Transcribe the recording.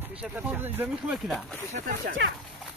زمین خوبه کنه.